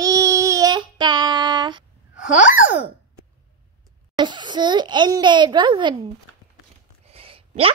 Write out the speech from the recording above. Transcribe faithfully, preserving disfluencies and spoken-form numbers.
Ta. Ho. Sư Ender Dragon. Black.